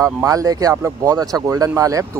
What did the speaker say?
माल देखे आप लोग, बहुत अच्छा गोल्डन माल है।